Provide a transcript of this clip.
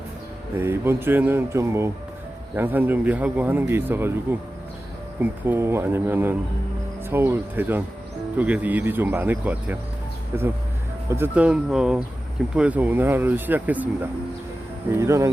예, 이번 주에는 좀 뭐 양산 준비하고 하는 게 있어가지고 군포 아니면은 서울, 대전 쪽에서 일이 좀 많을 것 같아요. 그래서 어쨌든 김포에서 오늘 하루를 시작했습니다. 예, 일어난.